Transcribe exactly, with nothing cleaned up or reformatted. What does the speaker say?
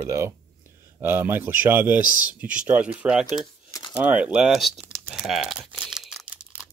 Though. Uh, Michael Chavez, Future Stars Refractor. All right, last pack.